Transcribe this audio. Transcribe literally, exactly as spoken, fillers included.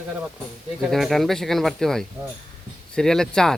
যেখানে টানবে সেখানে বাড়তি হয়। হ্যাঁ। সিরিয়ালের চার।